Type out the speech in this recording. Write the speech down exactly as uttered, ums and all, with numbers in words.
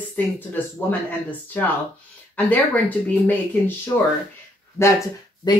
Thing to this woman and this child, and they're going to be making sure that they